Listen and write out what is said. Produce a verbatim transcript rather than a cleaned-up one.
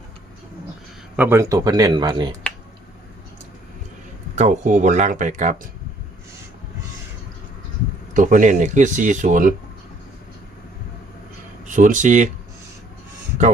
มาเบิ่งตัวเพิ่นเน้นบัดนี้ เก้าคู่บนล่างไปกลับ ตัวเพิ่นเน้นนี่คือสี่ศูนย์ ศูนย์สี่